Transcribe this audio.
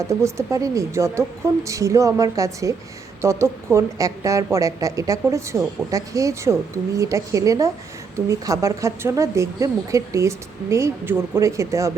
বসতে পারিনি। যতক্ষণ ছিল আমার কাছে ততক্ষণ একটার পর একটা, এটা করেছো, ওটা খেয়েছো, তুমি এটা খেলে না, তুমি খাবার খাচ্ছ না, দেখবে মুখের টেস্ট নেই, জোর করে খেতে হবে।